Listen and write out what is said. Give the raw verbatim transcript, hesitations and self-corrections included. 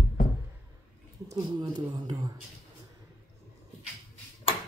Oh, I went the wrong door.